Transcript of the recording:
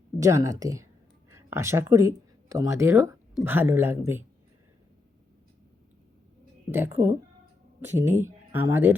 জানাতে। আশা করি তোমাদেরও ভালো লাগবে। দেখো, যিনি আমাদের।